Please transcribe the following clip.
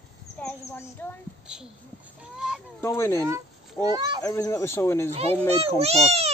There's one done. Sowing in, everything that we're sowing is homemade compost.